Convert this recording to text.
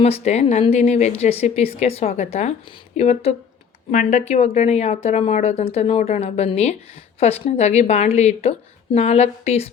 ನಮಸ್ತೆ, ನಂದಿನಿ ವೆಜ್ ರೆಸಿಪೀಸ್ಗೆ ಸ್ವಾಗತ. ಇವತ್ತು ಮಂಡಕ್ಕಿ ಒಗ್ಗರಣೆ ಯಾವ ಥರ ಮಾಡೋದಂತ ನೋಡೋಣ ಬನ್ನಿ. ಫಸ್ಟ್ನೇದಾಗಿ ಬಾಣಲಿ ಇಟ್ಟು 4 ಟೀ.